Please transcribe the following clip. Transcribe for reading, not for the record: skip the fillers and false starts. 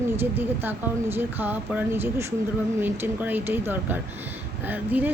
নিজের দিকে তাকাও, নিজের খাওয়া পড়া, নিজেকে সুন্দরভাবে মেনটেন করা, এটাই দরকার। আর দিনের।